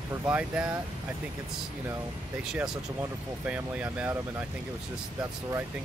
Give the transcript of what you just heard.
Provide that. I think it's, you know, she has such a wonderful family. I met them, and I think it was just, that's the right thing.